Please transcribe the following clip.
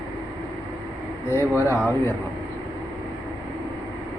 ഇതേപോലെ ആവി വരണം.